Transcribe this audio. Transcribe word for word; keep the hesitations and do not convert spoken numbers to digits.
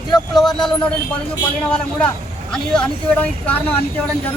కుల వర్ణాలు ఉన్నటువంటి బలుగు బలిన వాళ్ళని కూడా అని అణిచివేయడానికి కారణం అణిచివేయడం జరుగుతుంది.